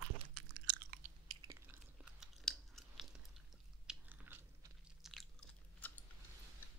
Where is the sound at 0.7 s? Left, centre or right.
Right.